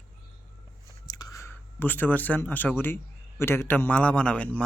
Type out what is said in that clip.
বুঝতে পারছেন আশা করি। ওইটা একটা মালা বানাবেন।